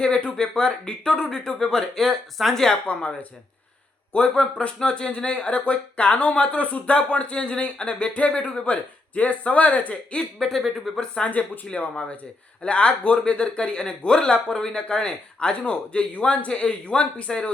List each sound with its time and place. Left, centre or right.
0.0 s speech: left
2.4 s speech: centre
2.8 s speech: left
10.4 s speech: centre
11.0 s speech: left
11.3 s speech: left
16.5 s speech: left